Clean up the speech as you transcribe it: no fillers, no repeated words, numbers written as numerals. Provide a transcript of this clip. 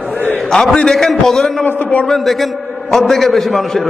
আপনি দেখেন ফজরের নামাজ তো পড়বেন, দেখেন অর্ধেকের বেশি মানুষের।